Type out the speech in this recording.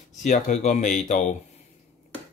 試下佢個味道。